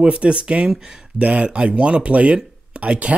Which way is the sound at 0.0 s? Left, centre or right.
Centre.